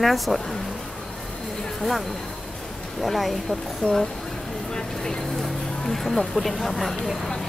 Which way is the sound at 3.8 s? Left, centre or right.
Left.